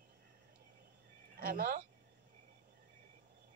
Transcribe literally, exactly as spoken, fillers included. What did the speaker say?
Emma?